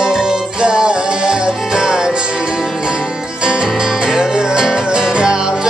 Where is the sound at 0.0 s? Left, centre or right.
Centre.